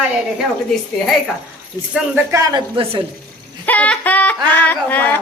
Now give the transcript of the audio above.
आलेले हे बघ दिसते हाय का, संद काढत बसल. अगं बाया.